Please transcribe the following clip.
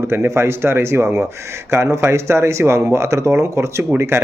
തന്നെ 5 star AC വാങ്ങുക. കാരണം 5 സ്റ്റാർ AC വാങ്ങുമ്പോൾ അത്രത്തോളം കുറച്ചുകൂടി.